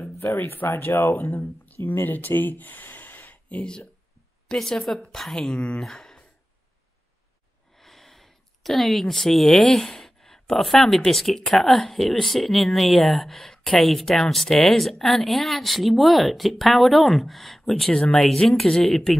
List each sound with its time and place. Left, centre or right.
0.2 s speech: left
4.5 s a woman's voice: centre
7.7 s a sound: centre
11.1 s speech: centre